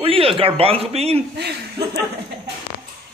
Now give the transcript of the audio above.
What are you, a garbanzo bean?